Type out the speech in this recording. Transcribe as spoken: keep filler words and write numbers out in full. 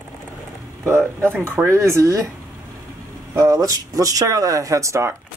But nothing crazy. Uh, let's let's check out that headstock.